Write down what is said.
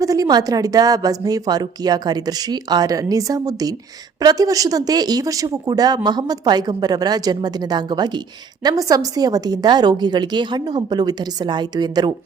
ಮಾತನಾಡಿದ ಬಜ್ಮೈ ಫಾರೂಕಿಯ ಕಾರ್ಯದರ್ಶಿ ಆರ್ ನಿಜಾಮುದ್ದೀನ್, ಪ್ರತಿ ವರ್ಷದಂತೆ ಈ ವರ್ಷವೂ ಕೂಡ ಮಹಮ್ಮದ್ ಪೈಗಂಬರ್ ಅವರ ಜನ್ಮದಿನದ ಅಂಗವಾಗಿ ನಮ್ಮ ಸಂಸ್ಥೆಯ ವತಿಯಿಂದ ರೋಗಿಗಳಿಗೆ ಹಣ್ಣು ಹಂಪಲು ವಿತರಿಸಲಾಯಿತು ಎಂದರು.